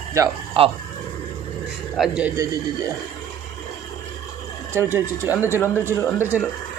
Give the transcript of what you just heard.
जाओ आओ, अच्छा अच्छा अच्छा अच्छा, चलो चलो चलो, अंदर चलो अंदर चलो अंदर चलो।